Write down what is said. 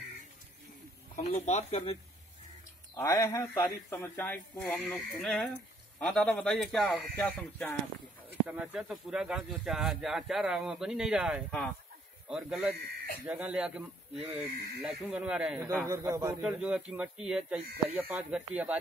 हम लोग बात करने आए हैं, सारी समस्याएं को हम लोग सुने हैं। हाँ दादा बताइए, क्या क्या समस्याएं हैं आपकी? समस्या तो पूरा गांव जो जहाँ चाह रहा है वहाँ बन ही नहीं रहा है। हाँ। और गलत जगह ले आके ये लाइटिंग बनवा रहे हैं। हाँ। टोटल जो है कि मट्टी है, 4 या 5 घर की आबादी।